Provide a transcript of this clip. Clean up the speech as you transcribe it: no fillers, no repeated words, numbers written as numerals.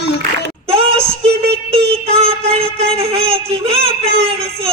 देश की मिट्टी का कण कण है जिन्हें प्राण से।